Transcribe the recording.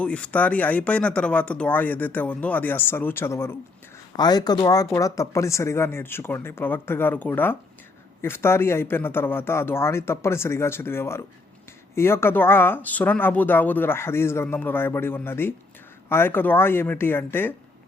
ఇఫ్తారీ అయిపోయిన తర్వాత దుఆ ఏదైతే ఉందో అది అస్సలు చదవరు. ఆ యొక్క దుఆ కూడా తప్పనిసరిగా నేర్చుకోండి. ప్రవక్త గారు కూడా ఇఫ్తారీ అయిపోయిన తర్వాత ఆ దుఆని తప్పనిసరిగా చదివేవారు. ఈ యొక్క దుఆ సునన్ అబూ దావూద్ గారి హదీస్ గ్రంథంలో రాయబడి ఉన్నది. ఆ యొక్క దుఆ ఏమిటి అంటే,